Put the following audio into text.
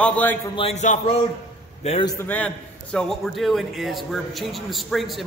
Rob Lang from Lang's Off-Road. There's the man. So what we're doing is we're changing the springs in